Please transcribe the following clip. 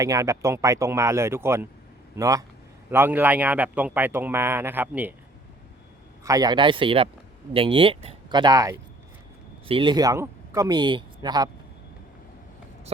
ายงานแบบตรงไปตรงมาเลยทุกคน เนาะ เรารายงานแบบตรงไปตรงมานะครับนี่ ใครอยากได้สีแบบอย่างนี้ก็ได้ สีเหลืองก็มีนะครับ